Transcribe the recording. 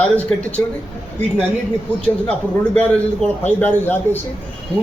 Barrage కట్టించండి, వీటిని అన్నింటినీ పూర్తి చేయించండి. అప్పుడు 2 బ్యారేజీలు కూడా పై బ్యారేజ్ ఆపేసి.